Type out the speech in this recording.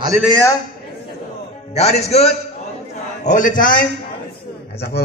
Hallelujah. God is good. All the time.